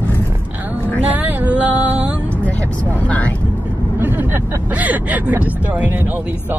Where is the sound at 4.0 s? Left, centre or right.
Right.